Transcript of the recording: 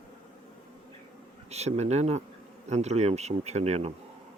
Семенина Андрієм Сумчанином.